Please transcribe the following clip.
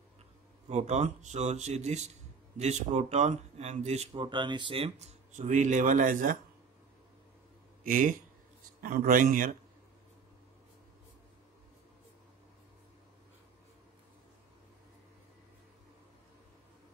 Proton. So see this proton and this proton is same, so we label as a A. I am drawing here.